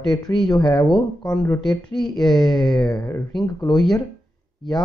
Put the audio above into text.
Rotatory जो है वो conrotatory ring closure या।